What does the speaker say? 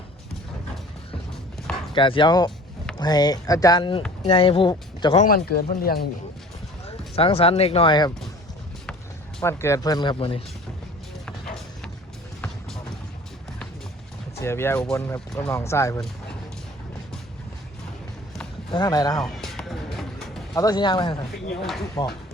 กะเสียวให้อาจารย์ใหญ่ผู้เจ้าของวันเกิดเพิ่นเลี้ยง สังสรรค์เล็กน้อยครับ วันเกิดเพิ่นครับมื้อนี้ เสียเบียร์อุบลครับกับน้องชายเพิ่น ไปทางไหนนะเฮา เอาตัวสียางไปทางไหน บอก